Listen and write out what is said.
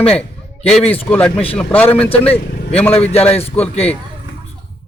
KV school admission ప్రారంభించండి. విమల విద్యాలయ స్కూల్కి.